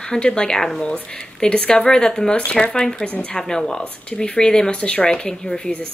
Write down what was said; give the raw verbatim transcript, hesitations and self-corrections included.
Hunted like animals, they discover that the most terrifying prisons have no walls. To be free, they must destroy a king who refuses.